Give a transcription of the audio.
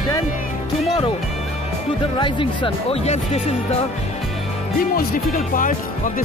Then tomorrow to the rising sun. Oh yes, this is the most difficult part of this.